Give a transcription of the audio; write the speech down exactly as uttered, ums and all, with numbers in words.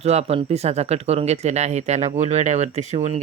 जो आपण पिसाचा कट करून घेतलेला आहे त्याला गोलवेड्यावरती शिवून.